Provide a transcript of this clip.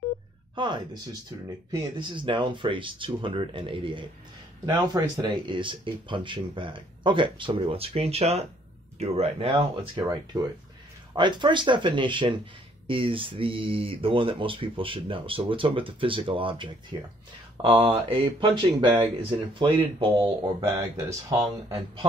Hi, this is Tutor Nick P, and this is noun phrase 288. The noun phrase today is a punching bag. Okay, somebody wants a screenshot? Do it right now. Let's get right to it. All right, the first definition is the one that most people should know. So we're talking about the physical object here. A punching bag is an inflated ball or bag that is hung and punched.